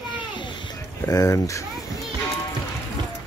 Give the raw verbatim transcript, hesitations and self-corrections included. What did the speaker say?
And.